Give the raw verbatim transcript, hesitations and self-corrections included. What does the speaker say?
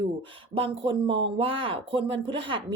บางคนมองว่าคนวันพฤหัส